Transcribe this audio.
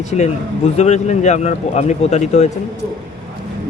ছিলেন, বুঝতে পেরেছিলেন যে আপনি প্রতারিত হয়েছেন?